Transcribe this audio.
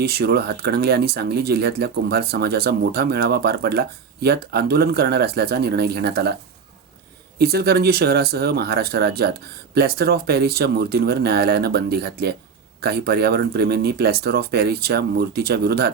शिरोळ, हातकणंगले आणि सांगली जिल्ह्यातल्या कुंभार समाजाचा मोठा मेळावा पार पडला. यात आंदोलन करणार असल्याचा निर्णय घेण्यात आला. इचलकरंजी शहरासह महाराष्ट्र राज्यात प्लॅस्टर ऑफ पॅरिसच्या मूर्तींवर न्यायालयानं बंदी घातली आहे. काही पर्यावरणप्रेमींनी प्लॅस्टर ऑफ पॅरिसच्या मूर्तीच्या विरोधात.